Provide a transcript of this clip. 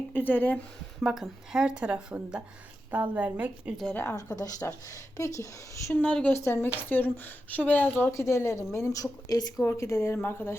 Üzere. Bakın her tarafında dal vermek üzere arkadaşlar. Peki şunları göstermek istiyorum. Şu beyaz orkidelerim benim çok eski orkidelerim arkadaşlar.